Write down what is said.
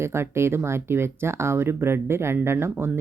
Cut ചെയ്ത് മാറ്റി വെച്ച ആ ഒരു ബ്രെഡ് രണ്ടെണ്ണം.